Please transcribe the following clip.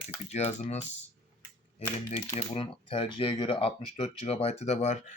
Bir cihazımız. Elimdeki bunun tercihe göre 64 GB'ı da var.